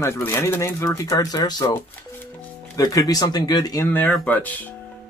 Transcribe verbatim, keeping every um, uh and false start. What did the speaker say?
Really any of the names of the rookie cards there, so there could be something good in there, but